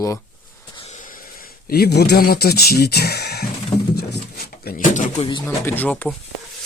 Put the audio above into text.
І будемо точити. Зараз каністрку візьмемо під жопу.